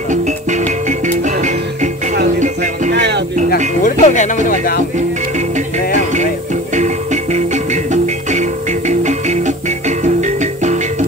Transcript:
Ya, udah kan macam-macam.